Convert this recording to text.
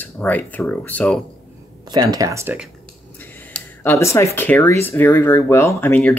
right through. So fantastic. This knife carries very, very well. I mean, you're